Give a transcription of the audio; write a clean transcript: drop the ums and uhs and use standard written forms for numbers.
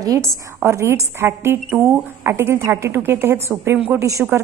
Ritz और Ritz 32 article 32 के तहत supreme court issue कर।